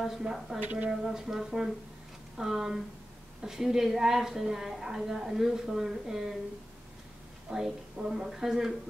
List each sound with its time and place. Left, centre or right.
0.2 s a woman's voice: centre
0.6 s speech: right
0.8 s a woman's voice: centre
7.4 s a woman's voice: centre